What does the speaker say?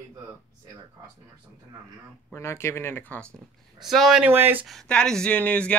The sailor costume or something, I don't know. We're not giving it a costume. Right. So anyways, that is Zoo News, guys.